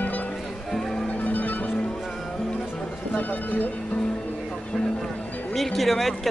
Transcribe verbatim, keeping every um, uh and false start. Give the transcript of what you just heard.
mille kilomètres.